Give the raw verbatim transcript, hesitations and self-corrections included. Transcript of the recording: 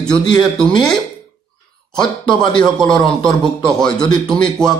যদিহে তুমি সত্যবাদীসকলৰ অন্তৰ্ভুক্ত হয়, যদি তুমি কোৱা।